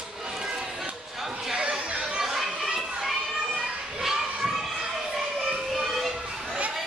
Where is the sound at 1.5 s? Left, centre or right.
Centre.